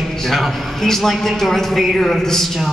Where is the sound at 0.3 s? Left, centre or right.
Centre.